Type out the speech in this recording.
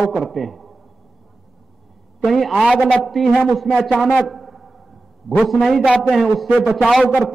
करते हैं। कहीं आग लगती है हम उसमें अचानक घुस नहीं जाते हैं, उससे बचाव करते।